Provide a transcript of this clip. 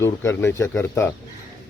दूर करण्याच्या करता.